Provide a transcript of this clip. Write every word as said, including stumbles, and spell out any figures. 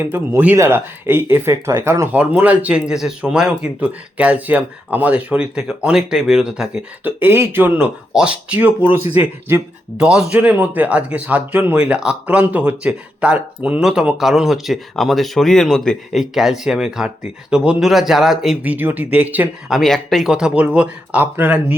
কিন্তু মহিলারা এই এফেক্ট হয়, কারণ হরমোনাল চেঞ্জেসের সময়ও কিন্তু ক্যালসিয়াম আমাদের শরীর থেকে অনেকটাই বেরোতে থাকে। তো এই জন্য অস্টিওপোরোসিসে যে দশ জনের মধ্যে আজকে সাতজন মহিলা আক্রান্ত হচ্ছে, তার অন্যতম কারণ হচ্ছে আমাদের শরীরের মধ্যে এই ক্যালসিয়ামের ঘাটতি। তো বন্ধুরা, যারা এই ভিডিওটি দেখছেন, আমি একটাই কথা বলবো, আপনারা।